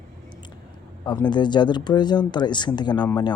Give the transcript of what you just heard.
আপনাদের যাদের প্রয়োজন তারা স্ক্রিন থেকে নাম্বার নিয়ে।